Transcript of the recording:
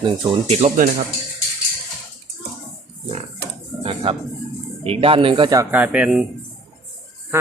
10 ติดลบด้วยนะครับ นะครับ อีกด้านหนึ่งก็จะกลายเป็น